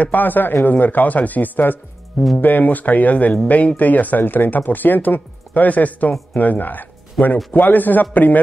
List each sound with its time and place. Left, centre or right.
0.0 s speech: left